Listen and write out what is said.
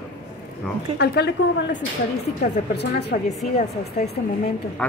¿no? Okay. Alcalde, ¿cómo van las estadísticas de personas fallecidas hasta este momento?